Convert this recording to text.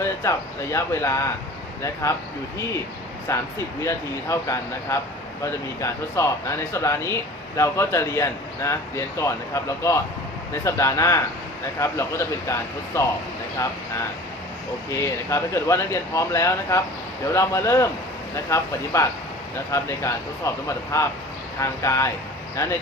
ก็จะจับระยะเวลานะครับอยู่ที่ 30 วินาทีเท่ากันนะครับ ก็จะมีการทดสอบนะในสัปดาห์นี้เราก็จะเรียนนะเรียนก่อนนะครับ แล้วก็ในสัปดาห์หน้านะครับ เราก็จะเป็นการทดสอบนะครับ โอเคนะครับถ้าเกิดว่านักเรียนพร้อมแล้วนะครับ เดี๋ยวเรามาเริ่มนะครับปฏิบัตินะครับในการทดสอบสมรรถภาพทางกายนะใน